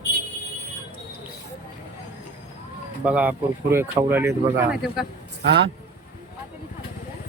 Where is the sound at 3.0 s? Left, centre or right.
Centre.